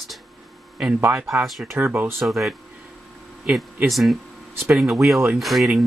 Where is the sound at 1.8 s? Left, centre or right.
Right.